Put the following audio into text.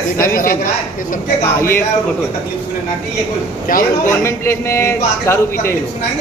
नवीन सेन। हाँ, ये उसकी फोटो है। तकलीफ सुने ना कि ये कोई ये गवर्नमेंट प्लेस में दारू पीते हैं लोग।